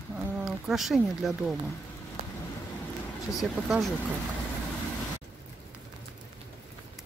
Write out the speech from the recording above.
Украшения для дома. Сейчас я покажу, как.